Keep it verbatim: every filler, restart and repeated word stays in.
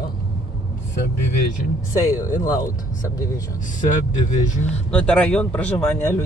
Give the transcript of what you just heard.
Subdivision. Say it loud, subdivision. Subdivision. Но это район проживания.